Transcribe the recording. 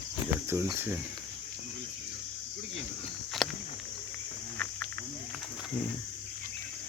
যা চলছে।